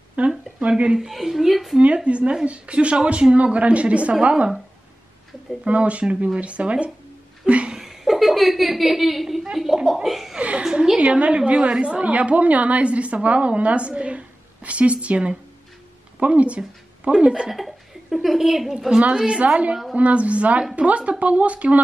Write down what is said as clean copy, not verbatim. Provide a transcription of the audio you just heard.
А, Маргарита? Нет. Нет, не знаешь? Ксюша очень много раньше рисовала. Она очень любила рисовать. И она любила рисовать. Я помню, она изрисовала у нас все стены. Помните? Помните? Нет, не У нас в зале просто полоски. У нас